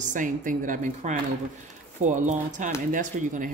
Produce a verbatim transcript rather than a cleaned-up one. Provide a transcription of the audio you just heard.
Same thing that I've been crying over for a long time. And that's where you're gonna